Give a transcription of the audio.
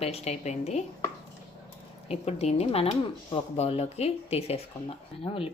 Paste అయిపోయింది. ఇప్పుడు దీన్ని మనం ఒక బౌల్లోకి తీసేసుకుందాం. మనం.